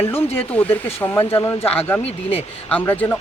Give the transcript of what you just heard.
Handloom যেহেতু ওদেরকে সম্মান জানানো যে আগামী দিনে আমরা যেন।